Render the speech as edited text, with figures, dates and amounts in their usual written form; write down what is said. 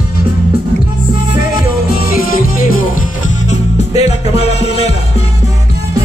Sello distintivo de la camada primera.